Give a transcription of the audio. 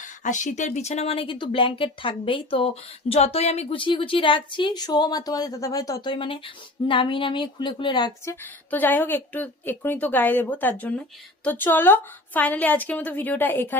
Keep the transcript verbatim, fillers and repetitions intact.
আর শীতের বিছানা মানে কিন্তু ব্ল্যাঙ্কেট থাকবেই। তো যতই আমি গুছিয়ে গুছিয়ে রাখছি, সোহম আর তোমাদের দাদাভাই ততই মানে নামিয়ে নামিয়ে খুলে খুলে রাখছে। তো যাই হোক, একটু এক্ষুনি তো গায়ে দেবো, তার জন্যই। তো চলো ফাইনালি আজকের মতো ভিডিওটা এখানে।